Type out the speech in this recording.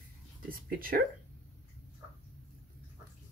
This picture.